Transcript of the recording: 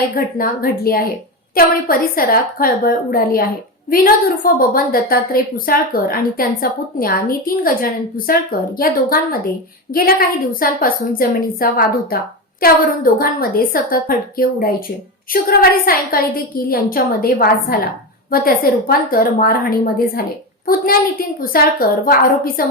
एक घटना घडली आहे. त्यामुळे परिसरात खळबळ उडाली आहे. विनोद उर्फ बबन दत्तात्रय पुसाळकर आणि त्यांचा पुतण्या नितीन गजानन पुसाळकर या दोघांमध्ये गेल्या काही दिवसांपासून जमिनीचा वाद होता. त्यावरून दोघांमध्ये सतत फटके उडायचे. शुक्रवारी सायंकाळी देखील यांच्यामध्ये वाद झाला व त्याचे रूपांतर मारहाणीमध्ये झाले. पुतण्या नितीन पुसाळकर व आरोपी.